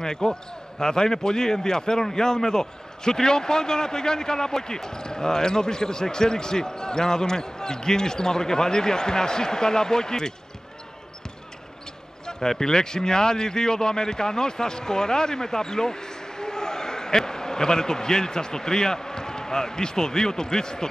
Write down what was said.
Θα είναι πολύ ενδιαφέρον. Για να δούμε εδώ. Σου τριών πόντων από τον Γιάννη Καλαμπόκη. Ενώ βρίσκεται σε εξέλιξη, για να δούμε την κίνηση του Μαυροκεφαλίδη από την ασίστ του Καλαμπόκη. Θα επιλέξει μια άλλη δίωδο Αμερικανός, θα σκοράρει με ταμπλό. Έβαλε τον Μπιέλιτσα στο 3 ή στο 2, τον Κρίτση στο